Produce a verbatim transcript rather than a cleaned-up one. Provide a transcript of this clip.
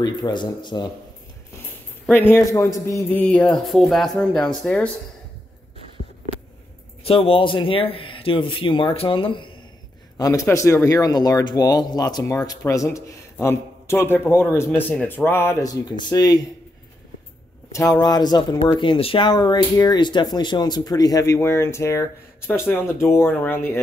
Present. So right in here is going to be the uh, full bathroom downstairs. So walls in here do have a few marks on them, um, especially over here on the large wall, lots of marks present. Um, toilet paper holder is missing its rod, as you can see. Towel rod is up and working. The shower right here is definitely showing some pretty heavy wear and tear, especially on the door and around the edge.